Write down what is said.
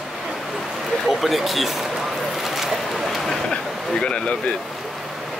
Open it, Keith. You're gonna love it.